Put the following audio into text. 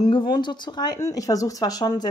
Ungewohnt, so zu reiten. Ich versuche zwar schon sehr